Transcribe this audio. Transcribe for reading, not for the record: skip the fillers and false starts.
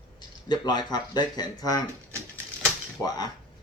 เรียบร้อยครับ ได้แขนข้าง ขวา